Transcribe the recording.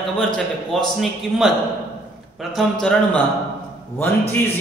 ખબર છે કે cos ની કિંમત પ્રથમ ચરણમાં 1 થી